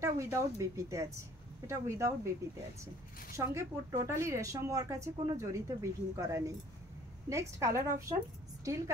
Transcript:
এটা উইদাউট বিপিতে আছে, এটা উইদাউট বিপিতে আছে, সঙ্গে টোটালি রেশম ওয়ার্ক আছে, কোনো জরিতে উইভিং করা নেই। Next colour option steel.